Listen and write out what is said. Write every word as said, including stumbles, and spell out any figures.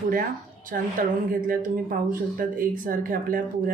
पुऱ्या छान तळून घेतल्या, तुम्ही पाहू शकतात एकसारख्या आपल्या पुऱ्या.